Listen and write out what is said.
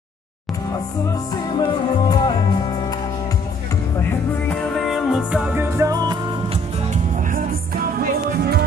I saw see my whole life. I had really in.